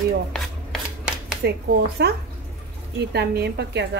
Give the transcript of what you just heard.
Se cosa y también para que